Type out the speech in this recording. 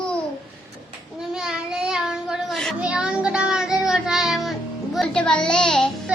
তুমি আরে এমন করে কথা, তুমি এমন করে আমাদের কথা এমন বলতে পারলে।